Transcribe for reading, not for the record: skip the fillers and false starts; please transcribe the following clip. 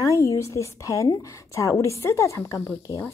I use this pen? 자, 우리 쓰다 잠깐 볼게요.